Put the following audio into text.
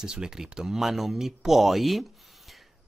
Sulle cripto, ma non mi puoi